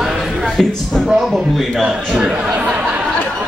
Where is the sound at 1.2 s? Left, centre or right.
Centre.